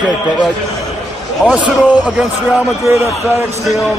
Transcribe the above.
Kick, but like Arsenal against Real Madrid at FedExField.